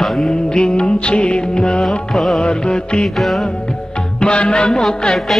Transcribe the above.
అందించే నా పార్వతిగా మనమొకటై.